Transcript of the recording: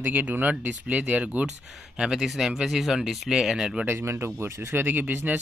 देखिए, do not display their goods. यहाँ पे देख सकते हैं emphasis on display and advertisement of goods. उसके बाद देखिए, बिजनेस।